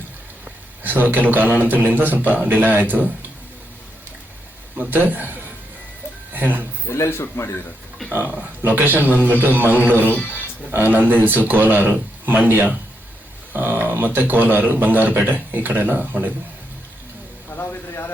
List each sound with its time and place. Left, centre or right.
0.8 s a man's voice: right
4.8 s a man's voice: right
6.8 s speech: left
8.1 s a man's voice: right
10.1 s speech: left
10.7 s a man's voice: right
17.5 s a sound: left